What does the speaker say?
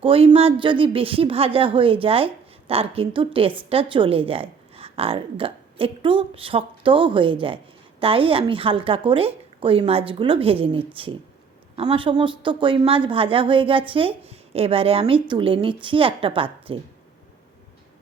কই মাছ যদি বেশি ভাজা হয়ে যায় তার কিন্তু টেস্টটা চলে যায় আর একটু শক্তও হয়ে যায়। তাই আমি হালকা করে কই মাছগুলো ভেজে নিচ্ছি। আমার সমস্ত কই মাছ ভাজা হয়ে গেছে। এবারে আমি তুলে নিচ্ছি একটা পাত্রে।